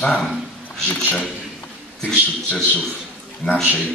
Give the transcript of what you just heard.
Wam życzę tych sukcesów naszej.